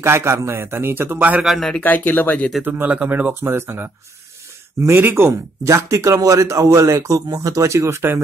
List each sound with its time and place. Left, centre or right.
0.0 s a man's voice: right
1.4 s speech: centre
1.8 s speech: left
2.6 s a man's voice: right